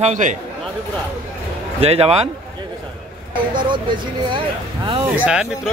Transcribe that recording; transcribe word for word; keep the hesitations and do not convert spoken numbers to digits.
से जय जवान। किसान मित्रों।